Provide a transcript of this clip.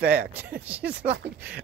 She's like,